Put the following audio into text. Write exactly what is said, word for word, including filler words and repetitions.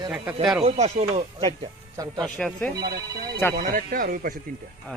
একটা তেরো। ওই পাশে হলো চারটা। ওই পাশে আছে চারটা। কর্নার একটা আর ওই পাশে তিনটা।